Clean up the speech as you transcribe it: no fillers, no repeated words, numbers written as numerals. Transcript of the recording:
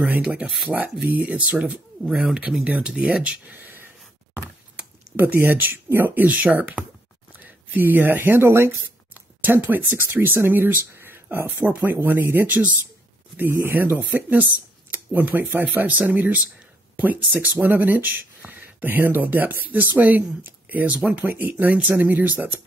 Grind like a flat V. It's sort of round coming down to the edge, but the edge, you know, is sharp. The handle length, 10.63 centimeters, 4.18 inches. The handle thickness, 1.55 centimeters, 0.61 of an inch. The handle depth this way is 1.89 centimeters. That's